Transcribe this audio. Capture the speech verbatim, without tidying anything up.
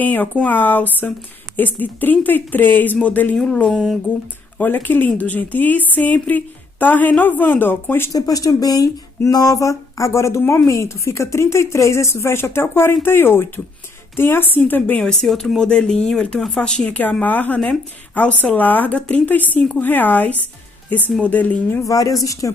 Ó, com alça. Esse de trinta e três, modelinho longo. Olha que lindo, gente. E sempre tá renovando, ó, com estampas também nova agora do momento. Fica trinta e três, esse veste até o quarenta e oito. Tem assim também, ó, esse outro modelinho, ele tem uma faixinha que amarra, né? Alça larga, trinta e cinco reais esse modelinho, várias estampas.